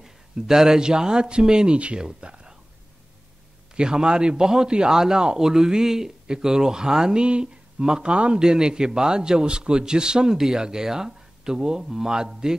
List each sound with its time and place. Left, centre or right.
0.0 s a man's voice: centre
3.7 s a man's voice: centre